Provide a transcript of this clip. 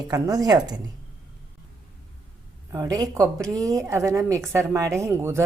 ಅನ್ನೋದು ಹೇಳ್ತೀನಿ. ನೋಡಿ, ಕೊಬ್ಬರಿ ಅದನ್ನು ಮಿಕ್ಸರ್ ಮಾಡಿ ಹಿಂಗೆ.